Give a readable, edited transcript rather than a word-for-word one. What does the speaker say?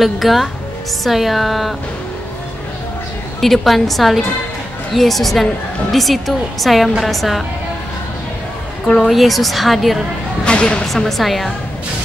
Lega saya di depan salib Yesus dan di situ saya merasa kalau Yesus hadir bersama saya.